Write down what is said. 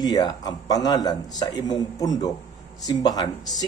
Ang pangalan sa imong pundok, simbahan.